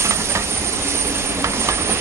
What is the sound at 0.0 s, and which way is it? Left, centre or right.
Train, right.